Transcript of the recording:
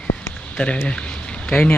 तर काही नाही.